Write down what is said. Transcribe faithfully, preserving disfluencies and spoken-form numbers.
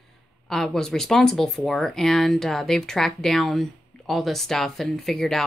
uh, was responsible for, and uh, they've tracked down all this stuff and figured out.